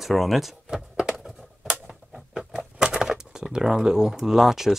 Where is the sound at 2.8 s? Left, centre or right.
Centre.